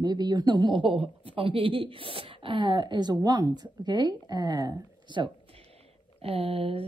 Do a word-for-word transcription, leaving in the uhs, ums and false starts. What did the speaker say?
Maybe you know more from me. Uh, is want, okay? Uh, so. Uh,